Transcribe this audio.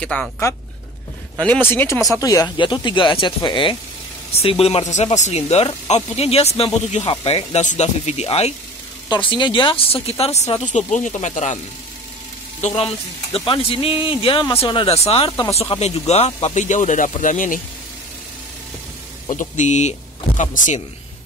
Kita angkat. Nah, ini mesinnya cuma satu ya, jatuh 3 SZVE 1500 cc 4 silinder, outputnya dia 97 HP dan sudah VVDI. Torsinya dia sekitar 120 Nm. Untuk room depan di sini dia masih warna dasar, termasuk cupnya juga, tapi dia udah ada peredamnya nih untuk di kap mesin.